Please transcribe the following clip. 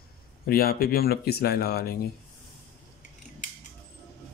और यहाँ पे भी हम लब की सिलाई लगा लेंगे।